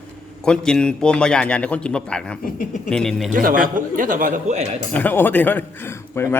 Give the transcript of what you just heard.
คนกินปวมบะยานยานแต่คนกินบ่ปากนะครับ นี่นี่นี่ ยะแต่ว่าจะคุยอะไรต่อ โอ้เดี๋ยวไม่